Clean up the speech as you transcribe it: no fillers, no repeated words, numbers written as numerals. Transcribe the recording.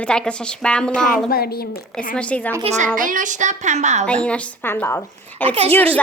Evet arkadaşlar, ben bunu aldım. Esma teyzem bunu aldı. Arkadaşlar, Alinoş da pembe aldı. Alinoş pembe aldı. Evet, Arkadaşlar, yiyoruz.